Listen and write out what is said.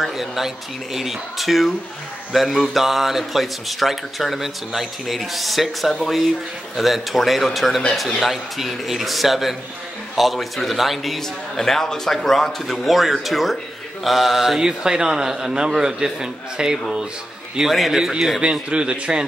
In 1982, then moved on and played some striker tournaments in 1986, I believe, and then tornado tournaments in 1987, all the way through the 90s. And now it looks like we're on to the Warrior Tour. So you've played on a number of different tables. You've been through the transition.